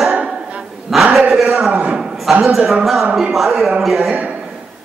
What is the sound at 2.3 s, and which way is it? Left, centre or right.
A man's voice, centre.